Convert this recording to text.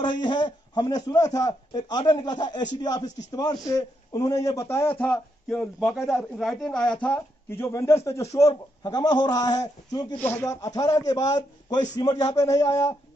रही है। हमने सुना था, एक आर्डर निकला था एसडी ऑफिस किश्तवाड़ से, उन्होंने ये बताया था कि बाकायदा राइटिंग आया था कि जो वेंडर्स पे जो शोर हंगामा हो रहा है, क्योंकि 2018 के बाद कोई सीमेंट यहाँ पे नहीं आया।